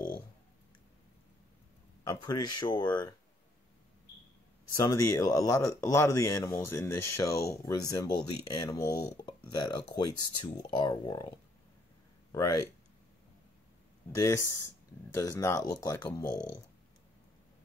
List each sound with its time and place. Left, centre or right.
2.0 s speech: centre
5.0 s speech: centre
10.1 s speech: left
10.4 s speech: centre
12.3 s speech: centre
14.1 s speech: centre